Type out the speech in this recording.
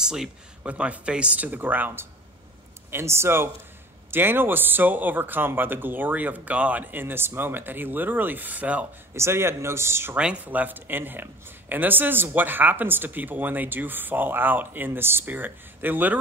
Sleep with my face to the ground. And so Daniel was so overcome by the glory of God in this moment that he literally fell. He said he had no strength left in him. And this is what happens to people when they do fall out in the spirit. They literally